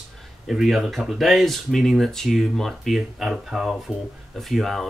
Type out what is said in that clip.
every other couple of days, meaning that you might be out of power for a few hours.